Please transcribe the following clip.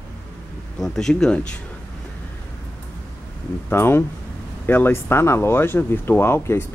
Planta gigante. Então, ela está na loja virtual, que é